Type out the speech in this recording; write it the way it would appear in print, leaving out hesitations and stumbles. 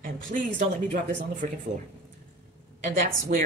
And please don't let me drop this on the freaking floor. And that's where